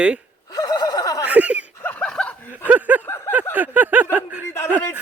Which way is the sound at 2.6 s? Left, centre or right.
Right.